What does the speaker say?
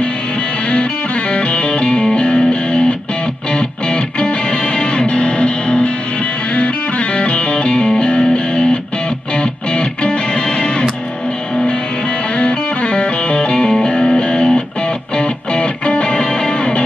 (no speech)